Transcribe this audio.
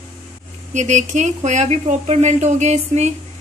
ये देखें, खोया भी प्रॉपर मेल्ट हो गया इसमें।